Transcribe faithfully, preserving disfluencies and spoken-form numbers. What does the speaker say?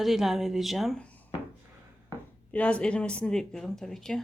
İlave edeceğim. Biraz erimesini bekliyorum tabii ki.